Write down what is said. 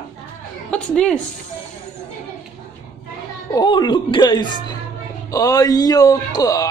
What's this? Oh, look guys. Ayoko.